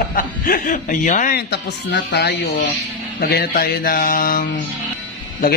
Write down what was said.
Ayan, tapos na tayo. Lagay na tayo ng...